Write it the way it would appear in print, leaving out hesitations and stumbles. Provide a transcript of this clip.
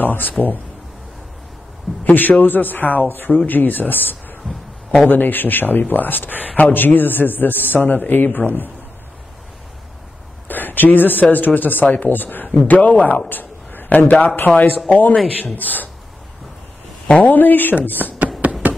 Gospel. He shows us how through Jesus all the nations shall be blessed. How Jesus is this son of Abram. Jesus says to his disciples, go out and baptize all nations. All nations.